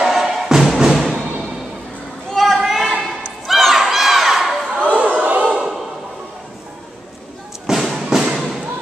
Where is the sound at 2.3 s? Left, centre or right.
Centre.